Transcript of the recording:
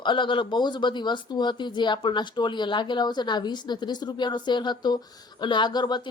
અલગ અલગ બહુ જ બધી વસ્તુ હતી જે આપણને સ્ટોલ અહીંયા લાગેલા હોય છે. અને આ 20 ને 30 રૂપિયાનો સેલ હતો અને અગરબત્તી.